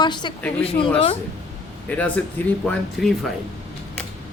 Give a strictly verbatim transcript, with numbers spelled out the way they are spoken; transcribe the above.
আসছে খুবই এগুলি নিউ সুন্দর। আসছে। এটা আছে three point three five.